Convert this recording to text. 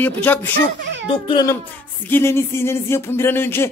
Yapacak bir şey yok. Doktor hanım, siz gelin iğnenizi yapın bir an önce.